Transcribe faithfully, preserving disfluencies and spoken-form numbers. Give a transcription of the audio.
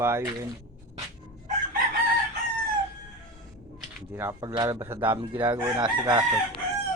Bayo eh. Hindi nakapaglalabas sa daming ginagawa na asikaso.